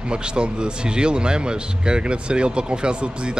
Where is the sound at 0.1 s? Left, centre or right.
Right.